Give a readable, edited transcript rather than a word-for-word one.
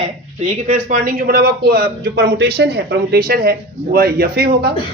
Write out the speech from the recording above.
तो ए के करस्पॉन्डिंग जो बना हुआ जो परमुटेशन है वह एफ ए होगा।